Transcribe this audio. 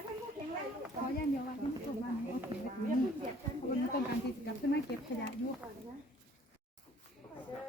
ขออย่างเดียวว่าที่ไม่ตกบ้านหนูเอาถุงไว้ตรงนี้เพราะว่าหนูต้องการที่จะกลับขึ้นมาเก็บขยะอยู่